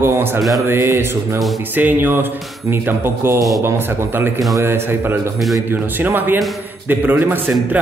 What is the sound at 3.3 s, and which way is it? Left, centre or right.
Speech, right.